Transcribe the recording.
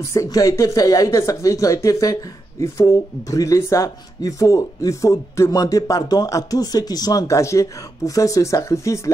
Qui ont été faits, il y a eu des sacrifices qui ont été faits. Il faut brûler ça. Il faut demander pardon à tous ceux qui sont engagés pour faire ce sacrifice-là.